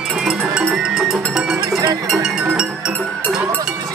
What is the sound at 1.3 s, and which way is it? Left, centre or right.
Cowbell, centre.